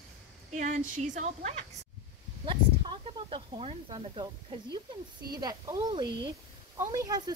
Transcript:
And she's all black. Let's talk about the horns on the goat, because you can see that Olee only has a